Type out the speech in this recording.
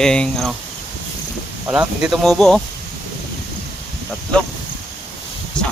Ano, wala, hindi tumubo oh. Tatlo.